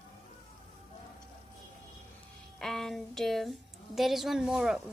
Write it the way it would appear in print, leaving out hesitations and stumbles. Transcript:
And there is one more